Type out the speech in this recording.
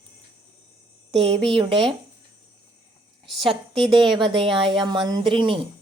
ദേവിയുടെ ശക്തിദേവതയായ മന്ത്രിണി.